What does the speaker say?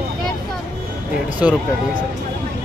150 रुपये, देख सकते हैं।